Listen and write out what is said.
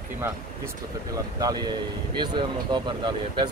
Diskutabilan, da li je i vizuelno dobar, da li je